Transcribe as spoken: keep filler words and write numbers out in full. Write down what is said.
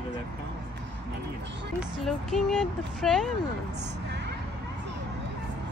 He's looking at the friends.